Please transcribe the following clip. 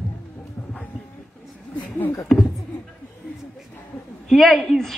Here is.